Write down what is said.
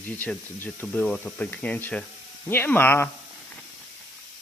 Widzicie, gdzie tu było to pęknięcie? Nie ma!